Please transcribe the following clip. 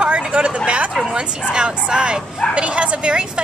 Hard to go to the bathroom once he's outside, but he has a very